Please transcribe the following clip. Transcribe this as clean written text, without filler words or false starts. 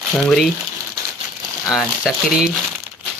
ભૂંગળી, આ સકરી.